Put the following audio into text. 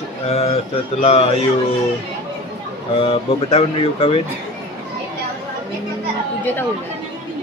Setelah you berapa tahun you kahwin? 7 tahun.